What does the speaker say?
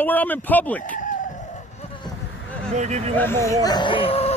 Where I'm in public. I'm going to give you one more warning, please.